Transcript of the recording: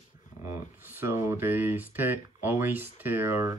So they always stare.